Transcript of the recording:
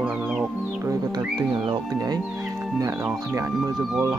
អាឡកឬក៏ទៅទិញអាឡកទិញអីអ្នកនរគ្នាអាចមើលសវល។